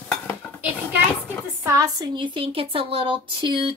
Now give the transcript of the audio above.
If you guys get the sauce and you think it's a little too